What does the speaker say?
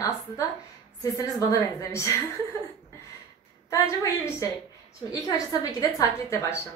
Aslında sesiniz bana benzemiş. Bence bu iyi bir şey. Şimdi ilk önce tabii ki de taklitle başlanır.